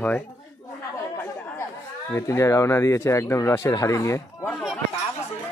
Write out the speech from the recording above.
হয়। মৃত্যুঞ্জয় রওনা দিয়েছে একদম রসের হাঁড়ি নিয়ে।